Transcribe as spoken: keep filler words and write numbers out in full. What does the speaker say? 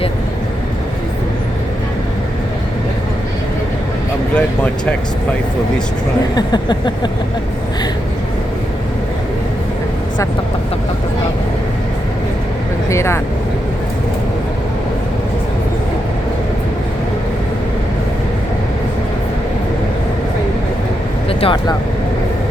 I'm glad my tax paid for this train. สั่นตับตับตับตับตับตับเบิ่งเพดาน จะจอดแล้ว